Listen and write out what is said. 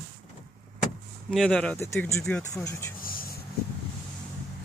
Nie da rady tych drzwi otworzyć.